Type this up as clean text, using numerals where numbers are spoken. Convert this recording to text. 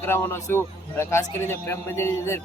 કરાવવાનો છું. અને ખાસ કરીને પ્રેમ મંદિરની અંદર.